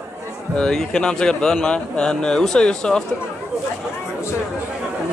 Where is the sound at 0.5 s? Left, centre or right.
Centre.